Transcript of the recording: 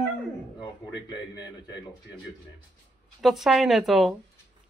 Of moet ik Lady nemen dat jij Lottie en Beauty neemt? Dat zei je net al.